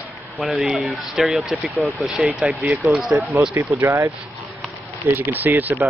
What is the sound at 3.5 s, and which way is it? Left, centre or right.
Speech, right.